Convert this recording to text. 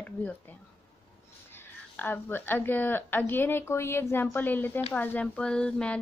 भी होते हैं। अब अगर अगेन एक कोई एग्जांपल ले लेते हैं। फॉर एग्जांपल मैं